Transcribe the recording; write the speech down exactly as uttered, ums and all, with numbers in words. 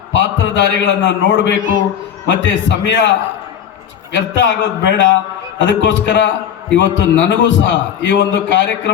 ಪಾತ್ರಧಾರಿಗಳನ್ನು ನೋಡಬೇಕು ಮತ್ತು ಸಮಯ ವ್ಯರ್ಥ ಆಗೋದು ಬೇಡ. ಅದಕ್ಕೋಸ್ಕರ ಇವತ್ತು ನನಗೂ ಸಹ ಈ ಒಂದು ಕಾರ್ಯಕ್ರಮ.